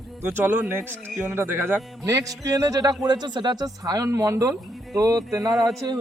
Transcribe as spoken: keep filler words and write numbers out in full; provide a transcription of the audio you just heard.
তো চলো নেক্সট কিউএনএটা দেখা যাক। নেক্সট কিউএনএ যেটা করেছে সেটা হচ্ছে সায়ন মণ্ডল। তো তেনার আছে।